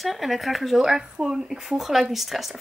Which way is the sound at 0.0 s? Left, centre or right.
Centre.